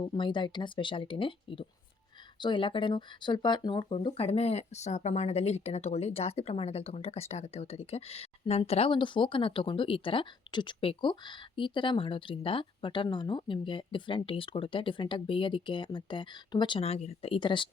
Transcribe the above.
ಮೈದಾ ಹಿಟ್ಟಿನ ಸ್ಪೆಷಾಲಿಟಿನೇ ಇದು. ಸೊ ಎಲ್ಲ ಕಡೆಯೂ ಸ್ವಲ್ಪ ನೋಡಿಕೊಂಡು ಕಡಿಮೆ ಪ್ರಮಾಣದಲ್ಲಿ ಹಿಟ್ಟನ್ನು ತೊಗೊಳ್ಳಿ. ಜಾಸ್ತಿ ಪ್ರಮಾಣದಲ್ಲಿ ತೊಗೊಂಡ್ರೆ ಕಷ್ಟ ಆಗುತ್ತೆ ಒತ್ತೋದಕ್ಕೆ. ನಂತರ ಒಂದು ಫೋಕನ್ನು ತೊಗೊಂಡು ಈ ಥರ ಚುಚ್ಚಬೇಕು. ಈ ಥರ ಮಾಡೋದ್ರಿಂದ ಬಟರ್ ನಾನು ನಿಮಗೆ ಡಿಫ್ರೆಂಟ್ ಟೇಸ್ಟ್ ಕೊಡುತ್ತೆ, ಡಿಫ್ರೆಂಟಾಗಿ ಬೇಯೋದಕ್ಕೆ ಮತ್ತು ತುಂಬ ಚೆನ್ನಾಗಿರುತ್ತೆ ಈ ಥರ.